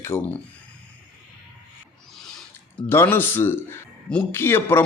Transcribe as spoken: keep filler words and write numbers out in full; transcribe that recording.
தனுசு முக்கிய.